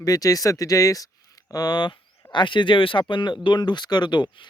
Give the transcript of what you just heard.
42 47 असे ज्यावेळेस आपण दोन डोस करतो.